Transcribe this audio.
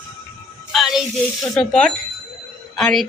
আর এই যে ছোট পট, আর এই।